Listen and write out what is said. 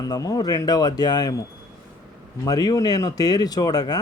గ్రంథము 2వ అధ్యాయము. మరియు నేను తేరి చూడగా.